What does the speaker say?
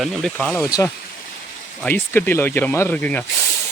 தண்ணி அப்படியே காலை வச்சா ஐஸ் கட்டியில் வைக்கிற மாதிரி இருக்குங்க.